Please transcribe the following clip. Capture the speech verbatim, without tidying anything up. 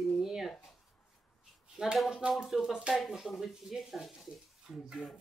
Нет. Надо, может, на улицу его поставить, может, он будет сидеть там теперь.